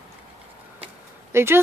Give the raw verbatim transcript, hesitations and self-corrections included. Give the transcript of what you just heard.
They just